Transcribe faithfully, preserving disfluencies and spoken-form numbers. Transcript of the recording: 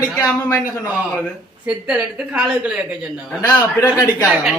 அடிக்காம என்ன சொன்னாங்க உங்களுக்கு? செத்தல் எடுத்து காலுக்குள்ள வைக்க சொன்னோம். அண்ணா, பிறக்கடிக்காத.